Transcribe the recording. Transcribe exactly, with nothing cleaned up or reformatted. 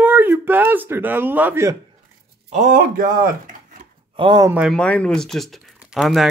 Are, you bastard. I love you. Oh, God. Oh, my mind was just on that.